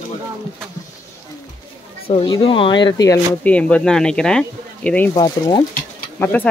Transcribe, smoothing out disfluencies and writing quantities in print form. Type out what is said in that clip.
So இதுவும் 1780 தான் நினைக்கிறேன். இதையும் பார்த்துருவோம். மற்ற.